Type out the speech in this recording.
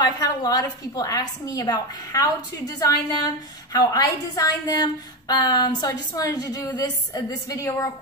I've had a lot of people ask me about how to design them, how I design them. So I just wanted to do this video real